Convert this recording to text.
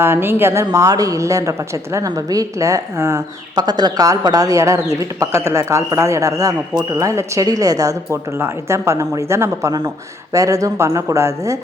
நீங்கள் அந்த மாதிரி மாடு இல்லைன்ற பட்சத்தில் நம்ம வீட்டில் பக்கத்தில் கால்படாத இடம் இருந்து, வீட்டு பக்கத்தில் கால்படாத இடம் இருந்தால் அங்கே போட்டுடலாம். இல்லை செடியில் ஏதாவது போட்டுடலாம். இதுதான் பண்ண முடியும், இதான் நம்ம பண்ணணும், வேறு எதுவும் பண்ணக்கூடாது.